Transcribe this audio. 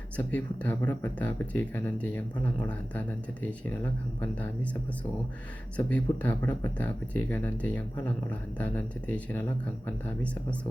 Sabbe buddhā balappattā, paccekānañca yaṃ balaṃ, arahantānañca tejena, rakkhaṃ bandhāmi sabbaso. Sabbe buddhā balappattā, paccekānañca yaṃ balaṃ, arahantānañca tejena, rakkhaṃ bandhāmi sabbaso.